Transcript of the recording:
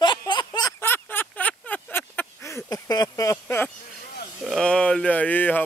Olha aí, rapaz.